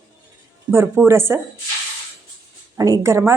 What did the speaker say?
भरपूर असं. आणि गरमा.